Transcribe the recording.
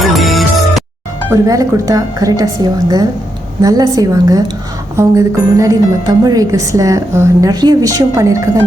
ஒரு வேலை கொடுத்தா கரெக்டாக செய்வாங்க, நல்லா செய்வாங்க. அவங்க இதுக்கு முன்னாடி நம்ம தமிழ் வேகஸில் நிறைய விஷயம் பண்ணியிருக்காங்க.